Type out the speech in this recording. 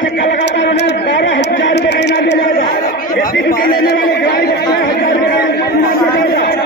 छक्का लगाता है उन्हें 12,000 रुपए का इनाम दिया जाएगा। व्यक्ति विकेट लेने वाले खिलाड़ी को 6,000 रुपए का इनाम दिया जाएगा।